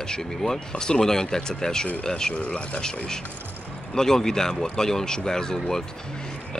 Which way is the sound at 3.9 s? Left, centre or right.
Centre.